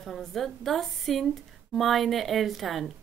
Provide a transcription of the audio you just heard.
Sayfamızda Das sind meine Eltern.